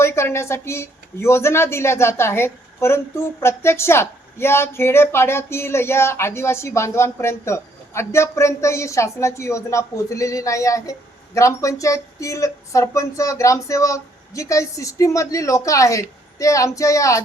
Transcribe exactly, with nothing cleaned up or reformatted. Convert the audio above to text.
सोय करण्यासाठी योजना दिल्या जात आहेत, परंतु प्रत्यक्षात या खेडेपाड्यातील या आदिवासी बांधवांपर्यंत अद्यापपर्यंत ही शासनाची योजना पोहोचलेली नाही आहे. ग्रामपंचायतीतील सरपंच, ग्रामसेवक, जी काही सिस्टीममधली लोकं आहेत ते आमच्या या.